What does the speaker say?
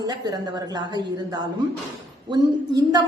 பிறந்தவர்களாக இருந்தாலும் இந்த